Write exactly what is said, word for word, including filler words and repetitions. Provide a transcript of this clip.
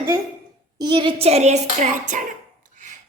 ഇത് ഈ ഒരു ചെറിയ സ്ക്രാച്ചാണ്.